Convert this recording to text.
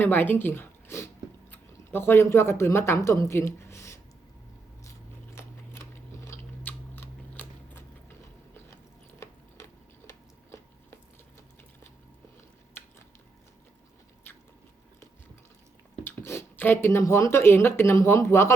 ไม่ไหวจริงๆ พอค่อยยังชั่วก็ตื่นมาตำส้มกิน แค่กลิ่นน้ำหอมตัวเองกับกลิ่นน้ำหอมผัวก็